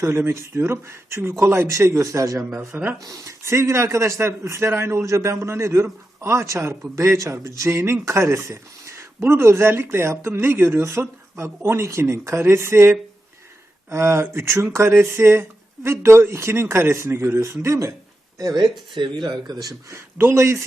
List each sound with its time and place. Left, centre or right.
0.0 s speech: right
2.6 s speech: right
3.0 s speech: right
18.3 s speech: right
18.9 s speech: right
19.3 s speech: right
20.1 s speech: right